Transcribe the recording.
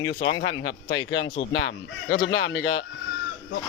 อยู่สองคันครับใส่เครื่องสูบน้ำเครื่องสูบน้ำนี่ก็